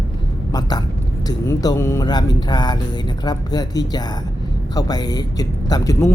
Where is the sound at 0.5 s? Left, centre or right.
Centre.